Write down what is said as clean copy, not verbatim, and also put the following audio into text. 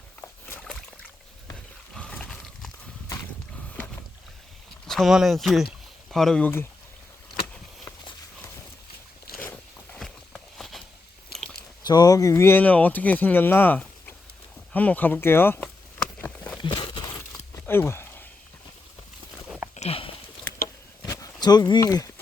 저만의 길 바로 여기. 저기 위에는 어떻게 생겼나 한번 가볼게요. 아이고, 저 위.